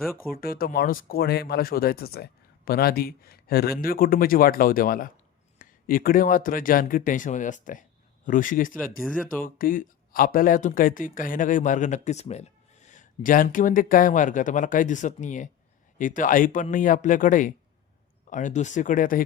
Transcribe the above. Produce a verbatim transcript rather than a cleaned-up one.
खोटं तो माणूस कोण आहे मला शोधायचंच आहे, पण आधी ह्या रणदिवे कुटुंबाची वाट लावू दे मला. इकडे मात्र जानकी टेन्शनमध्ये असते. ऋषिकेश तिला धीर देतो की आपल्याला यातून काहीतरी काही ना काही मार्ग नक्कीच मिळेल. जानकी म्हणते काय मार्ग, आता मला काही दिसत नाही आहे. एक तर आई पण नाही आहे आपल्याकडे आणि दुसरीकडे आता हे.